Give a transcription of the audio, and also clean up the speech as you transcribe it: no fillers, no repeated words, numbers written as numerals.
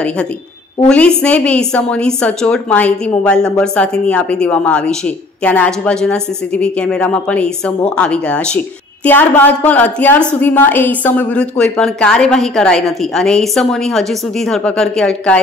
કરી હતી. પોલીસને બે ઈસમોની સચોટ માહિતી મોબાઈલ નંબર સાથેની આપી દેવામાં આવી છે. ત્યાંના આજુબાજુના સીસીટીવી કેમેરામાં પણ એ ઈસમો આવી ગયા છે. ત્યારબાદ પણ અત્યાર સુધીમાં એ ઈસમો વિરુદ્ધ કોઈ પણ કાર્યવાહી કરાઈ નથી અને ઈસમોની હજુ સુધી ધરપકડ કે અટકાયત.